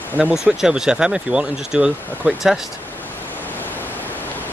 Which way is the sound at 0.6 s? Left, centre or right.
Centre.